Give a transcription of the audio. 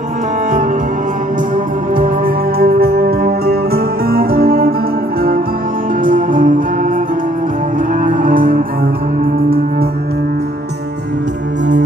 (no speech)